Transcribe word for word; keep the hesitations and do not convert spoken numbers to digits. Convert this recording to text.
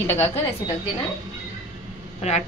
लगाकर ऐसे रख देना है और।